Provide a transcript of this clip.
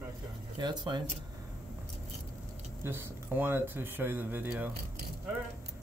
Back down here. Yeah, that's fine. Just, I wanted to show you the video. All right.